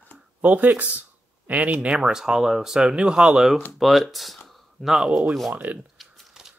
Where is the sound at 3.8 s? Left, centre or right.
Centre.